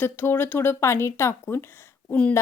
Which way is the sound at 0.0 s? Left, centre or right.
Left.